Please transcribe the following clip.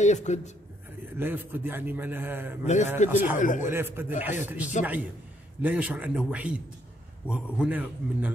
يفقد يعني معناها لا يفقد أصحابه ولا يفقد الحياة الاجتماعية، لا يشعر أنه وحيد. وهنا من.